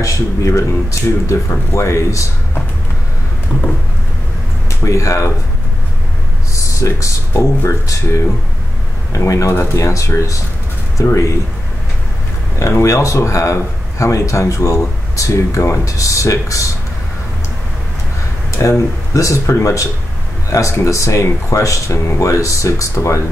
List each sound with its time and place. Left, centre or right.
0.0 s a man's voice: left
1.7 s a man's voice: left
4.8 s a man's voice: left
6.5 s a man's voice: left
12.5 s a man's voice: left
18.6 s a man's voice: left